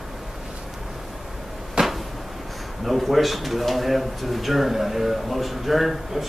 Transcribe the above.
No questions, we only have to adjourn now. Here, a motion adjourned?